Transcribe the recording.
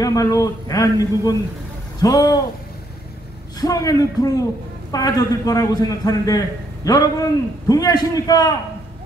그야말로 대한민국은 저 수렁의 늪으로 빠져들 거라고 생각하는데 여러분 동의하십니까?